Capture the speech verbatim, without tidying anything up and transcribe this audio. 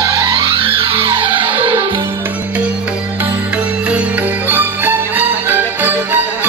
तो यहाँ पर वीडियो करता है।